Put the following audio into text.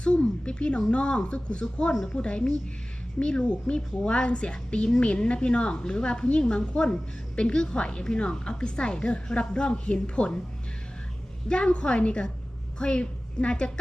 ซุมพี่ๆน้องๆ สุผู้สุคน ผู้ใดมีลูกมีผัวจั่งซี้ ตีนเหม็นนะพี่น้อง หรือว่าผู้หญิงบางคนเป็นคือข่อยอะพี่น้อง เอาไปใช้เด้อ รับรองเห็นผล อย่างข่อยนี่ก็ ข่อยน่าจะ